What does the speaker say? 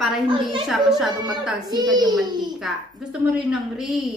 Para hindi siya masyadong magtalsikan yung mantika. Gusto mo rin ng.